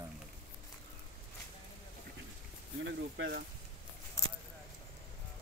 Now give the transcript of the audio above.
നിങ്ങളുടെ ഗ്രൂപ്പ് ഏതാ?